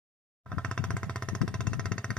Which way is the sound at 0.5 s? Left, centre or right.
Centre.